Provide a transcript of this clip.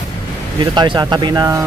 Dito tayo sa tabi ng